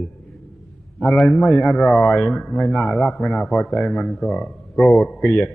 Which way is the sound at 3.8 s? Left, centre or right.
Centre.